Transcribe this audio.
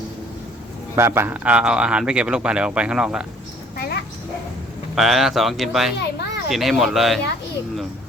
ไปไปเอาอาหารไปเก็บไปลูกไปเดี๋ยวออกไปข้างนอกละ ไปละ ไปแล้วนะสองกินไป ใหญ่มาก กินให้หมดเลย ยักษ์อีก อืม